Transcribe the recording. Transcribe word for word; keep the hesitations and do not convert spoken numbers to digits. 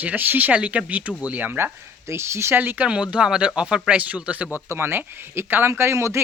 যেটা শিশালিকা B two বলি আমরা। তো এই শিশালিকার মধ্যে আমাদের অফার প্রাইস চলতেছে বর্তমানে এই কালামকারির মধ্যে।